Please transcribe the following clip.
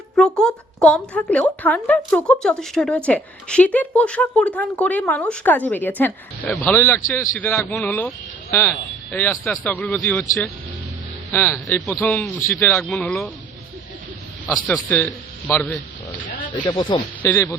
প্রকোপ কম থাকলেও ঠান্ডার প্রকোপ যথেষ্ট রয়েছে। শীতের পোশাক পরিধান করে মানুষ কাজে বেরিয়েছেন। ভালোই লাগছে, শীতের আগমন হলো। হ্যাঁ, এই আস্তে আস্তে অগ্রগতি হচ্ছে। হ্যাঁ, এই প্রথম শীতের আগমন হলো, আস্তে আস্তে বাড়বে। এটা প্রথম। এটাই।